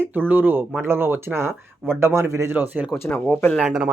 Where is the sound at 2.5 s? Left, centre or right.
Right.